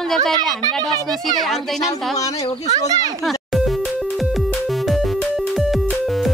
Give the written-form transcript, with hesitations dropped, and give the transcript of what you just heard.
हामीलाई डस्न सिधै आउँदैन नि त।